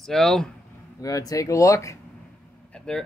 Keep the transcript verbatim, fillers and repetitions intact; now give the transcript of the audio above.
So, we're gonna take a look at their